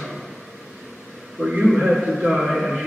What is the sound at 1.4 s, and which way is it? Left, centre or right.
A man's voice, centre.